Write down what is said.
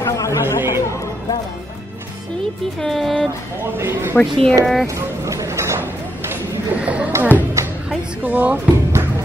Sleepyhead. We're here at high school.